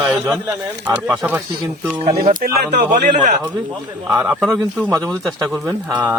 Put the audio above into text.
আয়োজন, আর পাশাপাশি কিন্তু আনন্দ হবে, মজা হবে। আর আপনারাও কিন্তু মাঝে মাঝে চেষ্টা করবেন।